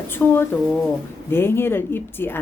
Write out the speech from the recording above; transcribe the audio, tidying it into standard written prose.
추워도 냉해를 입지.